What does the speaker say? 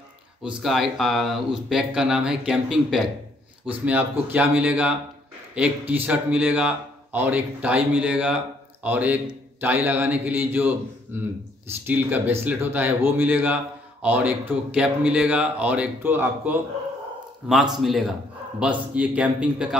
उस पैक का नाम है कैंपिंग पैक। उसमें आपको क्या मिलेगा, एक टी शर्ट मिलेगा और एक टाई मिलेगा, और एक टाई लगाने के लिए जो स्टील का ब्रेसलेट होता है वो मिलेगा, और एक तो कैप मिलेगा, और एक तो आपको मास्क मिलेगा। बस ये कैंपिंग पैक।